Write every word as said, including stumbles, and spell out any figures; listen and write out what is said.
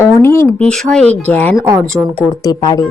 অনেক বিষয়ে জ্ঞান অর্জন করতে পারে।